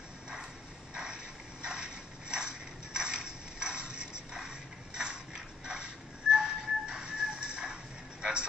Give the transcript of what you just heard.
That's the